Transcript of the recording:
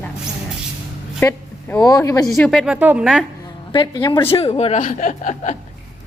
เป็ดโอ้คิดว่าสิชื่อเป็ดมาต้มนะ เป็ดก็ยังบ่ได้ชื่อพุ่นล่ะ